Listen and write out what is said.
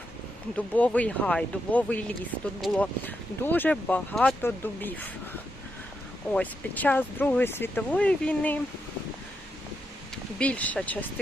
Дубовий гай, дубовий ліс. Тут було дуже багато дубів. Ось, під час Другої світової війни більша частина.